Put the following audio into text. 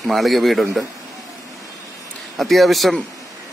മാളിക വീടുണ്ട്. അത്യാവശ്യം.